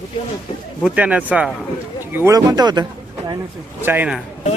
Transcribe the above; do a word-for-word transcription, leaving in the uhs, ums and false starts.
भुत्यानाचा. ठीक आहे. ओळख कोणतं होतं? चायना.